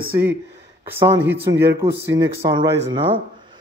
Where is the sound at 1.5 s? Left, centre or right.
Right.